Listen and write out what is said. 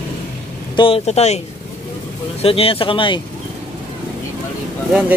Ito tay. Suot nyo yan sa kamay. Yan,